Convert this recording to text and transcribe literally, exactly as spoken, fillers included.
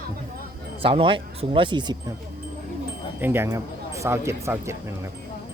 สาวน้อยสูงร้อยสี่สิบครับ แดงๆครับสาวเจ็ดสาวเจ็ดนั่นครับ